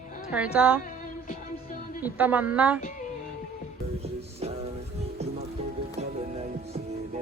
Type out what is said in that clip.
잘 자. 이따 만나.